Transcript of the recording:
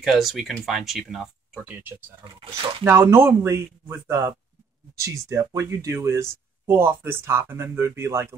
Because we couldn't find cheap enough tortilla chips at our local store. Now, normally with cheese dip, what you do is pull off this top, and then there'd be like a